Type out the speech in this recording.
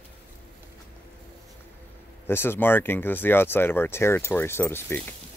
This is marking because it's the outside of our territory, so to speak.